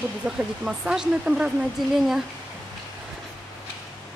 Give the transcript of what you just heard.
Буду заходить в массажное, там разные отделения.